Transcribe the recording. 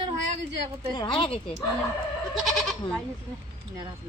হয়ে গেছে। হয়ে গেছে।